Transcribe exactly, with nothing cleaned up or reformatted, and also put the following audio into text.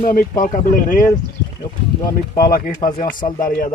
Meu amigo Paulo Cabeleireiro, meu, meu amigo Paulo aqui fazer uma solidariedade.